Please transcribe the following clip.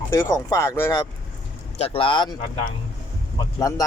ซื้อของฝากด้วยครับ จากร้าน ร้านดัง ร้านดัง